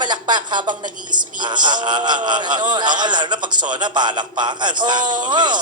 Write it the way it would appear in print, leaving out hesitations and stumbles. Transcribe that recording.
Palakpak habang nag speech. Ganon. Oo, lalo na pag SONA, palakpakan, standing Oo. ovation.